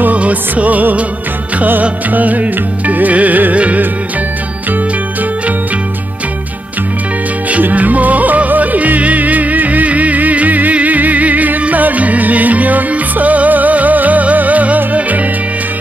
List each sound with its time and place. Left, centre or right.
0.0 s music: right
7.6 s music: right